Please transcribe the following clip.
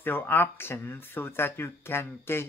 Their options so that you can get